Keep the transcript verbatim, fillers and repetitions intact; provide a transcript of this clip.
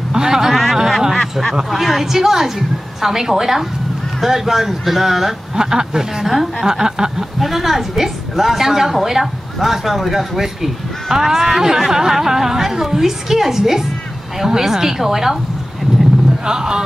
次はいちご味。草莓口味的。 Third one's banana. バナナ。バナナ味です。 香蕉 Last one, 口味的。 Last one we got whiskey. 最後ウイスキー味です。还有 whisky 口味的。